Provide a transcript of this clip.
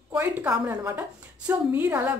Quite common అనమాట. So మీరు అలా